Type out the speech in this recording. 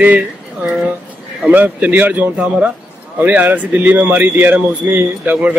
हमारा चंडीगढ़ जोन था हमारा, हमने आरआरसी दिल्ली में हमारी डीआरएम ऑफिस में डॉक्यूमेंट।